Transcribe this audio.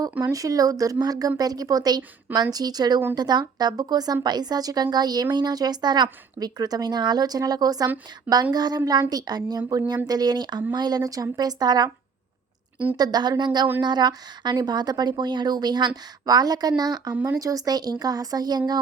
మనుషుల్లో దుర్మార్గం పెరిగిపోతే మంచి చెడు ఉంటుందా? డబ్బు కోసం పైశాచికంగా ఏమైనా చేస్తారా? వికృతమైన ఆలోచనల కోసం బంగారం లాంటి అన్యం పుణ్యం తెలియని అమ్మాయిలను చంపేస్తారా? ఇంత దారుణంగా ఉన్నారా అని బాధపడిపోయాడు విహాన్. వాళ్ళకన్నా అమ్మను చూస్తే ఇంకా అసహ్యంగా.